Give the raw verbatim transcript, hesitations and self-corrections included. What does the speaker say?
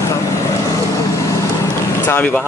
Tommy behind.